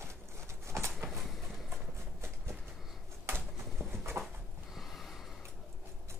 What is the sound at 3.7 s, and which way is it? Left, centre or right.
Pigeon, right.